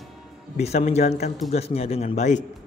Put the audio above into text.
bisa menjalankan tugasnya dengan baik.